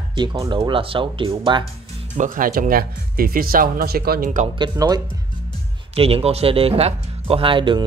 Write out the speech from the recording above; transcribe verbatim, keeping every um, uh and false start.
Chuyển khoản đủ là sáu triệu ba, bớt hai trăm ngàn. Thì phía sau nó sẽ có những cổng kết nối như những con xê đê khác, có hai đường.